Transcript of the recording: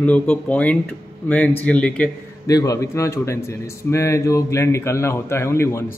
लोगों को पॉइंट में इंसिजन लेके देखो, अब इतना छोटा इंसिजन, इसमें जो ग्लैंड निकालना होता है ओनली वन।